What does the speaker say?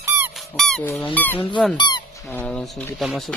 Oke, lanjut teman-teman. Nah, langsung kita masuk.